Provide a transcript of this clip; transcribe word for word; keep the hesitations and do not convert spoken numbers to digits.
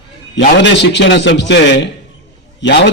ಯಾವುದೇ ಶಿಕ್ಷಣ ಸಂಸ್ಥೆ ಯಾವುದೇ.